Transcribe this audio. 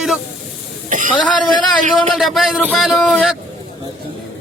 16,575 రూపాయలు.